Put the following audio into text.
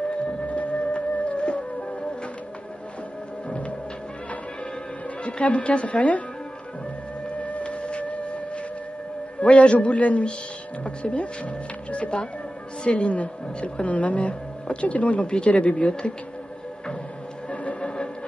J'ai pris un bouquin, ça fait rien? Voyage au bout de la nuit. Tu crois que c'est bien? Je sais pas. Céline, c'est le prénom de ma mère. Oh tiens, dis donc, ils l'ont piqué à la bibliothèque.